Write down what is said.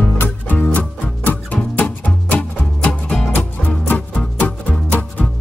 (no speech)